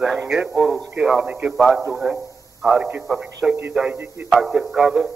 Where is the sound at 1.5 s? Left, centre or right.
Centre.